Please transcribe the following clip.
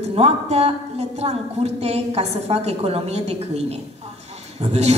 Noaptea lătra în curte ca să facă economie de câine. This